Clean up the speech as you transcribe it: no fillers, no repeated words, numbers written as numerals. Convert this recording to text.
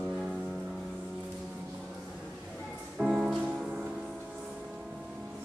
(no speech)